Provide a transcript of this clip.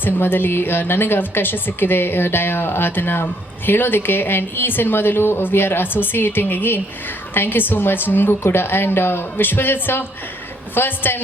ಸಿನಿಮಾದಲ್ಲಿ ನನಗೆ ಅವಕಾಶ ಸಿಕ್ಕಿದೆ ಅದನ್ನು ಹೇಳೋದಕ್ಕೆ. ಆ್ಯಂಡ್ ಈ ಸಿನಿಮಾದಲ್ಲೂ we are associating again. Thank you so much ನಿಮಗೂ ಕೂಡ. And Vishwajit sir, first time.